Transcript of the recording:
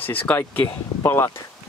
Siis kaikki palat.